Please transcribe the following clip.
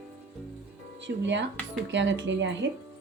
शिवल्या सुक्या घातलेल्या आहेत.